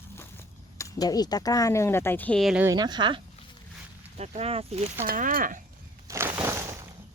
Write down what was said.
เดี๋ยวอีกตะกร้าหนึ่งเดี๋ยวไต่เทเลยนะคะ ตะกร้าสีฟ้า